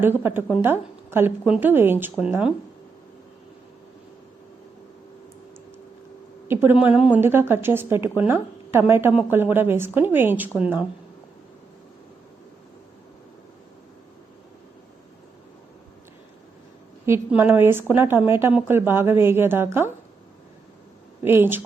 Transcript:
అడుగు పట్టకుండా కలుపుకుంటూ వేయించుకుందాం. ఇప్పుడు మనం ముందుగా కట్ చేసి పెట్టుకున్న టమాటా ముక్కలను కూడా వేసుకుని వేయించుకుందాం. మనం వేసుకున్న టమాటా ముక్కలు బాగా వేగేదాకా వేయించుకుందాం.